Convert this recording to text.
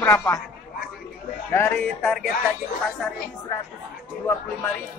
Berapa? Dari target daging pasar ini 125.000.